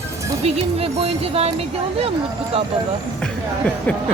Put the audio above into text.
Bu bir gün ve boyunca vermediği oluyor mu bu double'ı?